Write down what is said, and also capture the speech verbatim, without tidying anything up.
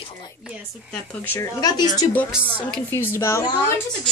Yes, look at that pug shirt. We got these two books I'm confused about.